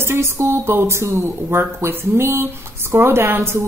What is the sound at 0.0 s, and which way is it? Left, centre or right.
Speech, right.